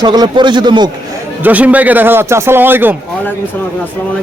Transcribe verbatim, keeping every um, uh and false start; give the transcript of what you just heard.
সকলের পরিচিত মুখ জসিম ভাইকে দেখা যাচ্ছে। আসসালামু আলাইকুম। ওয়ালাইকুম সালাম, আসসালামু।